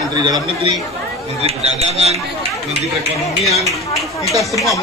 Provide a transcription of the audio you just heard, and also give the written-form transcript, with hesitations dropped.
Menteri Dalam Negeri, Menteri Perdagangan, Menteri Perekonomian, kita semua.